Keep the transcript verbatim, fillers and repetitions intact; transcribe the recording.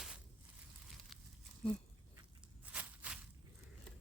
อืม